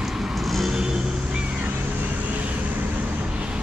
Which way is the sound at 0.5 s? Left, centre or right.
Centre.